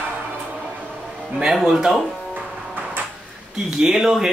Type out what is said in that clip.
मैं बोलता हूँ कि ये लोग हैं।